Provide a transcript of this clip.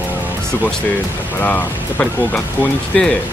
過ごしてたから、やっぱりこう学校に来て。